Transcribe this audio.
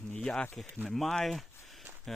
Ніяких немає.